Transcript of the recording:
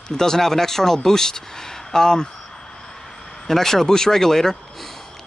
It doesn't have an external boost regulator.